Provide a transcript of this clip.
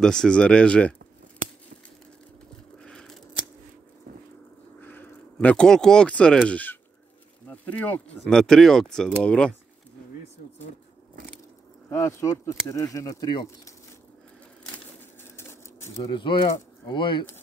Da se zareže. Na koliko okca režeš? Na tri okca. Na tri okca, dobro. Zavisi od sorte. Ta sorta se reže na tri okca. Za rezoja, ovo je